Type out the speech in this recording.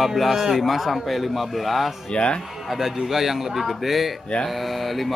12,5 sampai 15. Ya. Ada juga yang lebih gede ya.